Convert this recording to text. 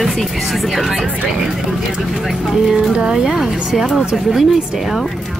She's a good sister. And yeah, Seattle, it's a really nice day out.